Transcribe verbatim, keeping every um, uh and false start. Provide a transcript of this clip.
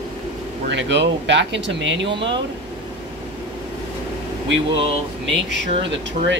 We're gonna go back into manual mode. We will make sure the turret